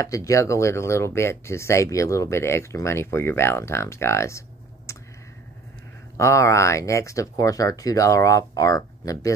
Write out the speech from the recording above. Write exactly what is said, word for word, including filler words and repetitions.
Have to juggle it a little bit to save you a little bit of extra money for your Valentine's, guys. All right, next, of course, our two dollar off our Nabisco.